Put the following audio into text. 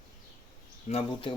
На.